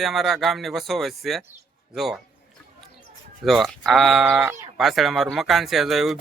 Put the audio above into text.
અમારા ગામની વસોવસ છે. જો જો, આ પાછળ અમારું મકાન છે. જો.